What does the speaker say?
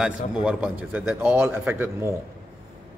ரொம்ப வரப்பாக இருந்துச்சு. That all affected more.